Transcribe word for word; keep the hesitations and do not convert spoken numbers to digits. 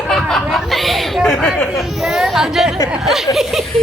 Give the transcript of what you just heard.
આમ જો.